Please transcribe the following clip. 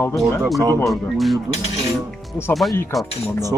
Orada Kaldım ben, uyudum kaldım, orada. Uyudum. Bu sabah iyi kalktım ondan.